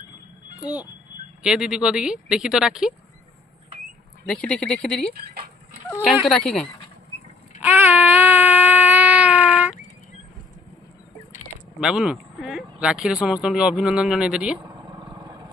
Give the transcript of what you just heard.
କେ ଦିଦି କହ ଦେଖି, ଦେଖି ତ ରାକ୍ଷୀ। ଦେଖି, ଦେଖି, ଦେଖି ଦିଦି। କାଇଁ ତ ରାକ୍ଷୀ କାଇଁ? ବାବୁନୁ, ରାକ୍ଷୀରେ ସମସ୍ତଙ୍କୁ ଟିକେ ଅଭିନନ୍ଦନ ଜଣେଇ ଦେ ଟିକେ।